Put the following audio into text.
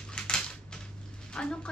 Ano